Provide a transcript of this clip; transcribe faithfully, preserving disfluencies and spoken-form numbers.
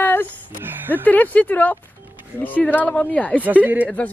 De trip zit erop. Jullie zien er allemaal niet uit. Het was weer, het was